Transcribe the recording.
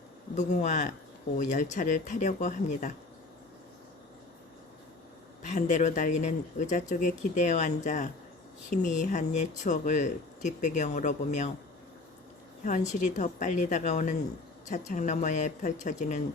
무궁화호 열차를 타려고 합니다. 반대로 달리는 의자 쪽에 기대어 앉아 희미한 옛 추억을 뒷배경으로 보며 현실이 더 빨리 다가오는 차창 너머에 펼쳐지는.